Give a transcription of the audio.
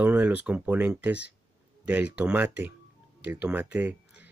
Uno de los componentes del tomate.